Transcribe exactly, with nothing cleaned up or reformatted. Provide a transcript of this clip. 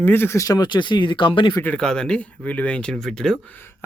Music system వచ్చేసి ఇది company fitted కాదండి, వీళ్ళు వేయించిన ఫిటెడ్.